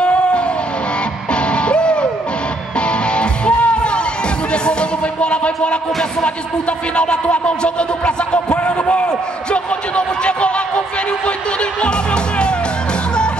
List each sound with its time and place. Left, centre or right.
0.0 s vehicle: left
1.3 s music: left
7.0 s speech: left
11.8 s music: left